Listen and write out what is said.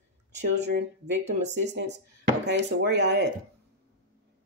Children, victim assistance. Okay, so where y'all at?